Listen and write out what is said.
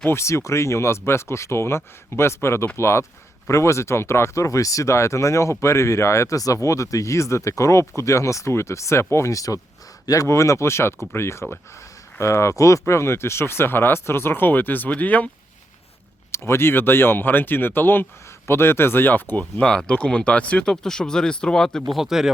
По всій Україні у нас безкоштовна, без передоплат. Привозять вам трактор, ви сідаєте на нього, перевіряєте, заводите, їздите, коробку діагностуєте, все повністю, от, як би ви на площадку приїхали. Коли впевнюєтесь, що все гаразд, розраховуєтесь з водієм, водій віддає вам гарантійний талон, подаєте заявку на документацію, тобто, щоб зареєструвати, бухгалтерія.